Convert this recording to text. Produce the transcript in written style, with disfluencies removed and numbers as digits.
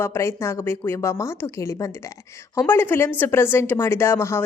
ಪ್ರಯತ್ನ ಆಗಬೇಕು ಎಂಬ ಮಾತು ಕೇಳಿ ಬಂದಿದೆ. ಹೊಂಬಾಳೆ ಫಿಲ್ಮ್ಸ್ ಪ್ರೆಸೆಂಟ್ ಮಾಡಿದ.